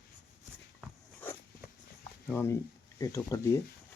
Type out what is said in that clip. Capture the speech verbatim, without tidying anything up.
তো আমি এই টোপটা দিয়ে।